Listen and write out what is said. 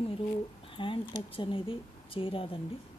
మీరు hand touch అనేది చేయరాదండి.